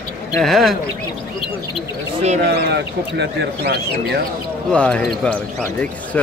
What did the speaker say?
اها. السورة كوبلا دير 1200. الله يبارك عليك.